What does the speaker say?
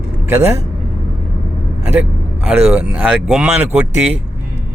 కదా. అంటే ఆడు ఆ గుమ్మాన్ని కొట్టి.